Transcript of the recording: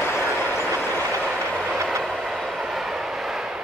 (no speech)